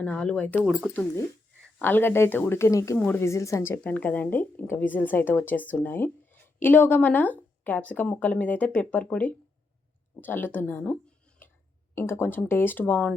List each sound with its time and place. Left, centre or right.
0.0 s speech: centre
1.8 s speech: left
2.6 s speech: left
3.8 s speech: left
11.4 s a sound: left
11.9 s speech: left